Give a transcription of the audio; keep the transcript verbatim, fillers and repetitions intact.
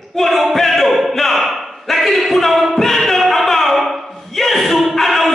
Huo ni upendo na, lakini kuna upendo ambao Yesu ana.